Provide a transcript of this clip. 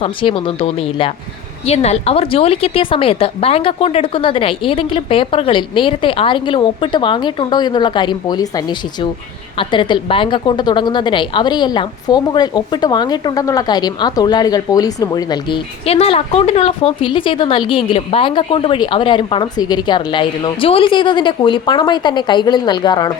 സംശയമൊന്നും തോന്നിയില്ല. എന്നാൽ അവർ ജോലിക്കെത്തിയ സമയത്ത് ബാങ്ക് അക്കൗണ്ട് എടുക്കുന്നതിനായി ഏതെങ്കിലും പേപ്പറുകളിൽ നേരത്തെ ആരെങ്കിലും ഒപ്പിട്ട് വാങ്ങിയിട്ടുണ്ടോ എന്നുള്ള കാര്യം പോലീസ് അന്വേഷിച്ചു. അത്തരത്തിൽ ബാങ്ക് അക്കൗണ്ട് തുടങ്ങുന്നതിനായി അവരെയെല്ലാം ഫോമുകളിൽ ഒപ്പിട്ട് വാങ്ങിയിട്ടുണ്ടെന്നുള്ള കാര്യം ആ തൊഴിലാളികൾ പോലീസിന് മൊഴി നൽകി. എന്നാൽ അക്കൗണ്ടിനുള്ള ഫോം ഫില്ല് ചെയ്ത് നൽകിയെങ്കിലും ബാങ്ക് അക്കൗണ്ട് വഴി അവരാരും പണം സ്വീകരിക്കാറില്ലായിരുന്നു. ജോലി ചെയ്തതിന്റെ കൂലി പണമായി തന്നെ കൈകളിൽ നൽകാറാണ്.